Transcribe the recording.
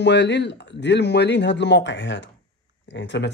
موالين هذا الموقع هذا. يعني انت.